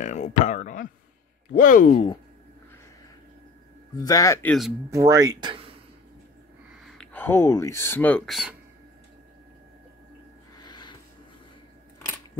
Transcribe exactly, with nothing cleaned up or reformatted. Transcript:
And we'll power it on. Whoa! That is bright. Holy smokes.